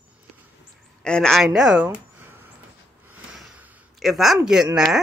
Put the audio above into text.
And I know if I'm getting that,